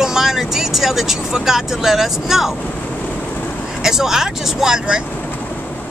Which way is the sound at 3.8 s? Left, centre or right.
Centre.